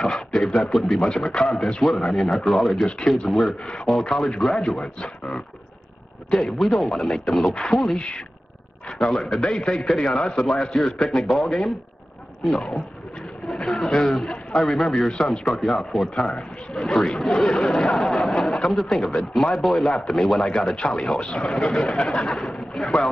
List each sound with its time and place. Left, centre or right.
0.0 s speech: centre
2.8 s speech: centre
3.3 s speech: centre
6.3 s a man's voice: centre
10.1 s speech: centre